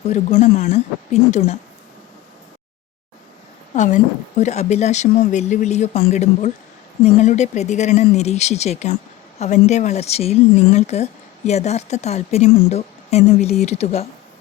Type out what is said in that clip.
ഒരു ഗുണമാണ് പിന്തുണ. അവൻ ഒരു അഭിലാഷമോ വെല്ലുവിളിയോ പങ്കിടുമ്പോൾ നിങ്ങളുടെ പ്രതികരണം നിരീക്ഷിച്ചേക്കാം. അവന്റെ വളർച്ചയിൽ നിങ്ങൾക്ക് യഥാർത്ഥ താൽപ്പര്യമുണ്ടോ എന്ന് വിലയിരുത്തുക.